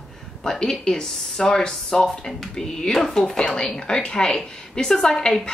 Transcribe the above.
But it is so soft and beautiful feeling. Okay, this is like a